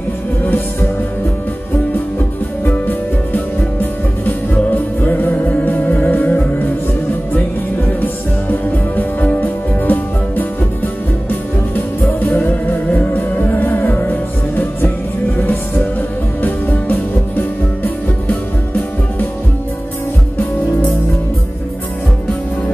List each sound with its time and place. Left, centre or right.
2.1 s music: left
8.0 s music: left
16.4 s music: left
18.3 s music: left